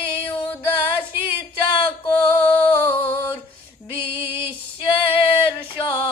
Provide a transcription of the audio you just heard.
উদাসী চাকর বিশ্বের।